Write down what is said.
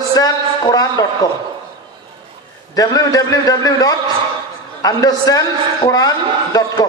Understandquran.com, www.understandquran.com।